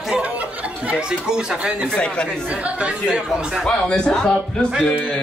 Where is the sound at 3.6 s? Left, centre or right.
Centre.